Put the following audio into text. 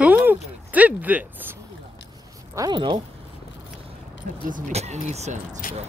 Who did this? I don't know. That doesn't make any sense, bro.